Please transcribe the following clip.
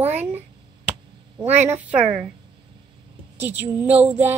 One line of fur. Did you know that?